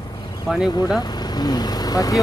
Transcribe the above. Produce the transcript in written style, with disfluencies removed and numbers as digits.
పని కూడా ప్రతి.